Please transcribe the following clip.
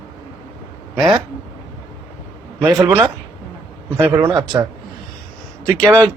হ্যাঁ, মেরে ফেলবো না? মেরে ফেলবো না। আচ্ছা, তুই কিভাবে?